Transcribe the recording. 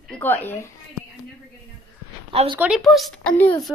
We got you. I was going to post a new